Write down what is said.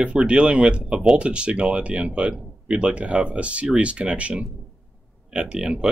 If we're dealing with a voltage signal at the input, we'd like to have a series connection at the input.